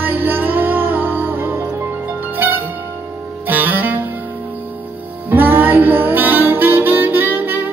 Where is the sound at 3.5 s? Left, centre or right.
Right.